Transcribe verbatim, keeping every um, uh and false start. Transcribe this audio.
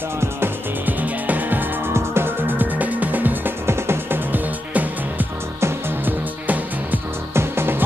Nos digan.